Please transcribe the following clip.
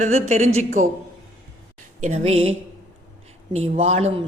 தெரிஞ்சுக்கோ. எனவே நீ வாழும்.